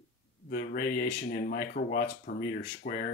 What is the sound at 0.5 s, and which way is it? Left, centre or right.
Speech, left.